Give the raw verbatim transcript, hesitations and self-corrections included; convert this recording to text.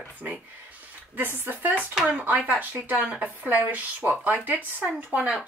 For me. This is the first time I've actually done a Flourish swap. I did send one out.